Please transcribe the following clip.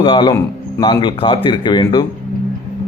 காலம் நாங்கள் காத்திருக்க வேண்டும்?